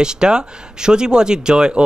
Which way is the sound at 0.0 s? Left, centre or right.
Centre.